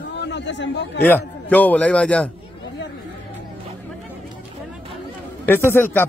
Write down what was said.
Mira, qué óvole, ahí va ya. Este es el